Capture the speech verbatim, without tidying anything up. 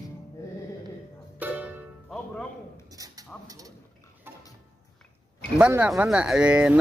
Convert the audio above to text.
Banda, banda, eh, no.